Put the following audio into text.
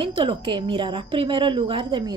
En los que mirarás primero en lugar de mirar.